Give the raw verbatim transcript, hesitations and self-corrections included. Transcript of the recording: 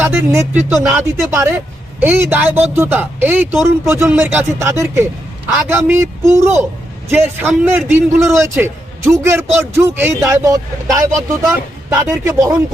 তাদের নেতৃত্ব না দিতে পারে, এই দায়বদ্ধতা এই তরুণ প্রজন্মের কাছে তাদেরকে আগামী পুরো যে সামনের দিনগুলো রয়েছে, যুগের পর যুগ এই দায়বদ্ধতা তাদেরকে বহন।